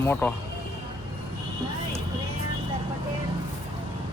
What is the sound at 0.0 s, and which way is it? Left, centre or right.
Speech, centre.